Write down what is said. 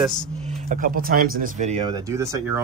This a couple times in this video, that do this at your own.